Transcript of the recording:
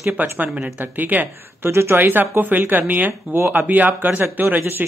55 तक, ठीक है। तो जो चॉइस आपको फिल करनी है वो अभी आप कर सकते हो। रजिस्ट्रेशन।